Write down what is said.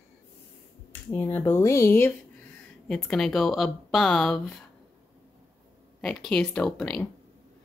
And I believe it's going to go above that cased opening.